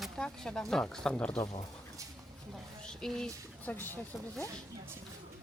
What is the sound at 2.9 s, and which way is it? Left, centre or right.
Speech, centre.